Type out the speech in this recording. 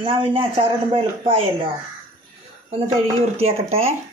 എന്നാൽ പിന്നെ അച്ചാറിടുമ്പോൾ എളുപ്പമായല്ലോ. ഒന്ന് കഴുകി വൃത്തിയാക്കട്ടെ.